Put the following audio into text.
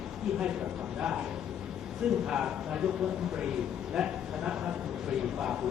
ที่ให้กระทำได้ ซึ่งหากนายกรัฐมนตรีและคณะรัฐมนตรีฝ่าฝืน